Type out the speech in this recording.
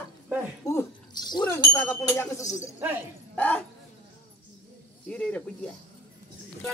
ஊரை சுத்தாத பொண்ணு எங்க சுத்துது? இரு இரு குச்சியா.